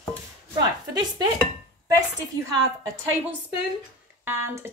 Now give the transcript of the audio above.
Right, for this bit, best if you have a tablespoon and a